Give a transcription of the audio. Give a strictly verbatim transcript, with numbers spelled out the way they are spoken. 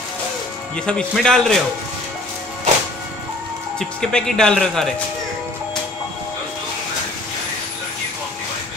ये सब इसमें डाल रहे हो? चिप्स के पैकेट डाल रहे हो सारे?